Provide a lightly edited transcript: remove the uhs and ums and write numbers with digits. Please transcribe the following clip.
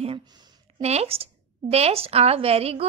हैं। Next, dash are very good.